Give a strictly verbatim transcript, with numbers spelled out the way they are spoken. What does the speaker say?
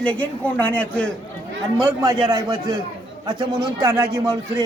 लगीन कोंढाण्याचं आणि मग माझ्या रायबाचं, असं म्हणून तानाजी मालुसरे.